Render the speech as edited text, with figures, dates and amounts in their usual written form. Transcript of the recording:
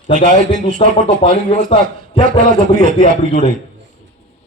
કારણ કે આ દિન દુષ્કાળ પર તો પાણીની વ્યવસ્થા ક્યાં પહેલા જબરી હતી આપણી જોડે.